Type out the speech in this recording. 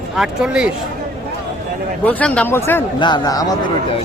48 বলছেন, দাম বলছেন? না না, আমাদের ওইটা।